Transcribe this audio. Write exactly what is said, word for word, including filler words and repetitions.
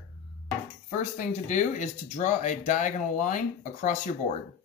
First thing to do is to draw a diagonal line across your board.